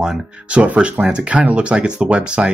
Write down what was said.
So at first glance, it kind of looks like it's the website.